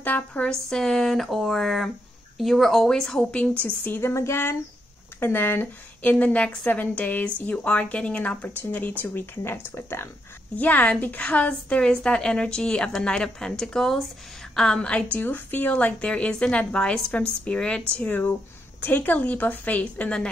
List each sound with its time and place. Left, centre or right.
0.0 s a woman's voice: left
0.5 s speech: centre
3.6 s speech: left
4.1 s speech: left
6.1 s a woman's voice: left
9.0 s speech: left
10.5 s a woman's voice: left
15.1 s a woman's voice: left